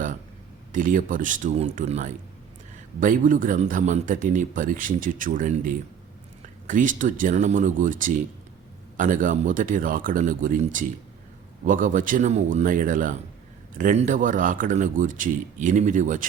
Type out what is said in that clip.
తెలియపరుస్తూ ఉంటున్నాయి. బైబిలు గ్రంథమంతటిని పరీక్షించి చూడండి. క్రీస్తు జననమును గూర్చి అనగా మొదటి రాకడను గురించి ఒక వచనము ఉన్న ఎడల రెండవ రాకడను గూర్చి 8 వచనాలు.